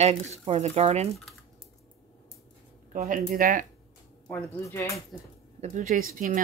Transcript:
Eggs for the garden. Go ahead and do that. Or the blue jay. The blue jay's female.